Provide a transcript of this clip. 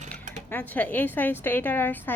আচ্ছা, এই সাইজটা, এটার আর